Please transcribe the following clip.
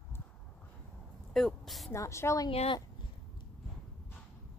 Oops, not showing yet.